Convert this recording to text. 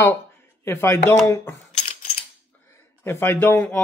If I don't